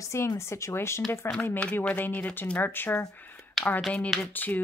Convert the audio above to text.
Seeing the situation differently, maybe where they needed to nurture or they needed to